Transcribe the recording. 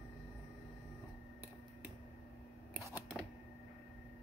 (no speech)